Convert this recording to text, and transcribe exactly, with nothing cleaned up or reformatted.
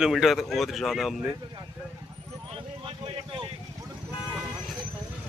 Kilometre और जाना हमने।